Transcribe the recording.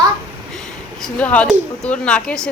কি সুন্দর হাওয়া। তোর নাকের।